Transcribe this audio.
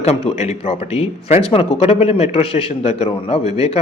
Welcome to Eli property. Friends, మన Kukatpally metro station దగ్గర ఉన్న వివేకా